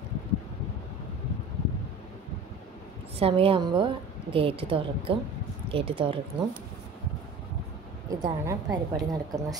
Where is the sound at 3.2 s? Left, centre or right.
Right.